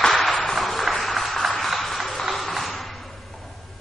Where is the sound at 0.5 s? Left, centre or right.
Centre.